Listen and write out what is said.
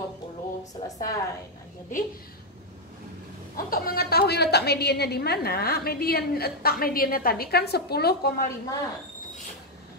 20, selesai. Nah, jadi untuk mengetahui letak mediannya di mana, letak mediannya tadi kan 10,5.